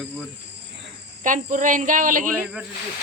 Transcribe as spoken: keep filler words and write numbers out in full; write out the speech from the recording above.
कानपूर राहीन गावाला गेली.